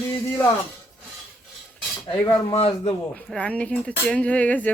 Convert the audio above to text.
দিয়ে দিলাম, এইবার মাছ দেবো। রান্নি কিন্তু চেঞ্জ হয়ে গেছে।